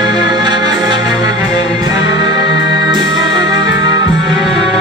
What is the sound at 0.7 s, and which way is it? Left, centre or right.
Music, centre.